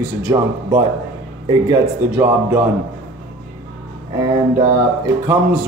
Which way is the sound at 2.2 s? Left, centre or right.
Centre.